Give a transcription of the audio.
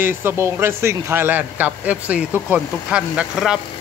สบงเรซซิ่งไทยแลนด์กับ FC ทุกคนทุกท่านนะครับ